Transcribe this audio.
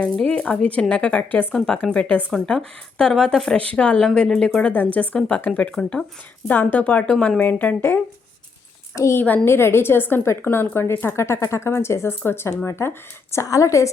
అండి. అవి చిన్నగా కట్ చేసుకొని పక్కన పెట్టేసుకుంటాం. తర్వాత ఫ్రెష్గా అల్లం వెల్లుల్లి కూడా దంచేసుకొని పక్కన పెట్టుకుంటాం. దాంతోపాటు మనం ఏంటంటే ఇవన్నీ రెడీ చేసుకొని పెట్టుకున్నాం అనుకోండి, టక టక టక మనం చేసేసుకోవచ్చు అనమాట. చాలా టేస్ట్.